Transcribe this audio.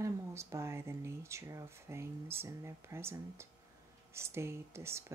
Animals, by the nature of things in their present state,